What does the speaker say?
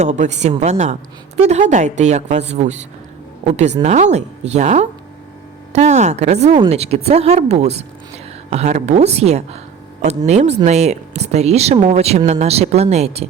Всім вона. Відгадайте, як вас звуть. Упізнали? Я? Так, розумнички, це гарбуз. Гарбуз є одним з найстарішим овочем на нашій планеті.